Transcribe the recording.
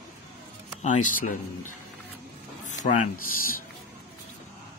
Iceland, France.